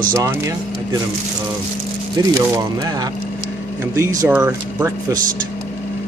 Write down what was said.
Lasagna. I did a video on that. And these are breakfast.